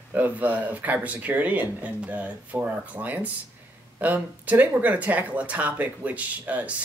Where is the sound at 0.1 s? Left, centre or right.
Right.